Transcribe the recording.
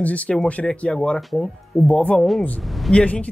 Isso que eu mostrei aqui agora com o Bova 11. E a gente